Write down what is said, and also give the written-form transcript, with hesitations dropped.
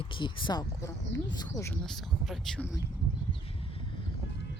Сакура. Ну, схоже на сакура, чому ні?